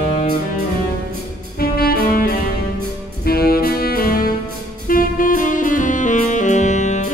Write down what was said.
(no speech)